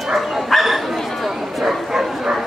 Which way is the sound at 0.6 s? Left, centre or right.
Centre.